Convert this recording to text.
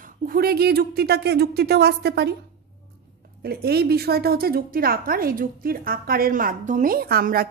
ঘুরে গিয়ে যুক্তিতেও আসতে পারি। তাহলে এই বিষয়টা হচ্ছে যুক্তির আকার। এই যুক্তির আকারের মাধ্যমেই আমরা